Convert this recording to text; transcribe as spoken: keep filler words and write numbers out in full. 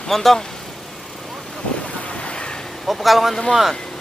Montong. Oh, Pekalongan semua.